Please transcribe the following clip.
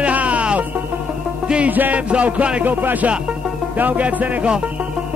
The house. DJ Enzo, Chronicle Pressure. Don't get cynical.